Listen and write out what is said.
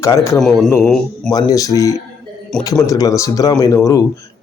ಕಾರ್ಯಕ್ರಮವನ್ನು ಮಾನ್ಯ ಶ್ರೀ ಮುಖ್ಯಮಂತ್ರಿಗಳಾದ ಸಿದ್ದರಾಮಯ್ಯನವರು.